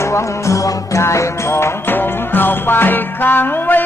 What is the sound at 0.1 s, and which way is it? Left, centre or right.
Music, left.